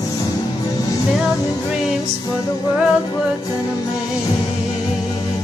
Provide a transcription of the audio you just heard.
A million dreams for the world we're gonna make.